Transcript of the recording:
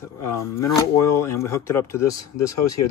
Mineral oil, and we hooked it up to this hose here.